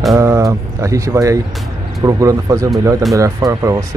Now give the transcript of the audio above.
A gente vai aí procurando fazer o melhor da melhor forma para você.